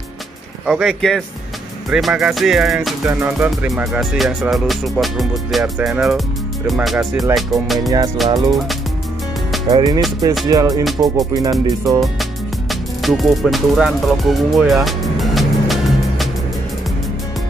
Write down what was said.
Oke guys, terima kasih ya yang sudah nonton, terima kasih yang selalu support Rumput Liar Channel, terima kasih like komennya selalu. Hari ini spesial info Kopinan Deso Dukuh Benturan Tlogowungu ya.